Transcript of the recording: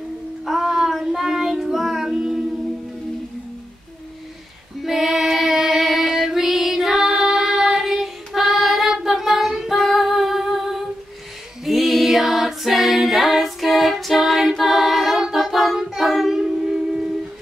On my drum. Merry night, ba-da-ba-bum-bum. The ox and ass kept time, ba-dum-ba-bum-bum.